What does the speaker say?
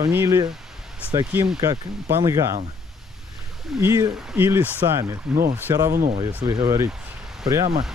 Сравнили с таким, как Панган или Саммит, но все равно, если говорить прямо.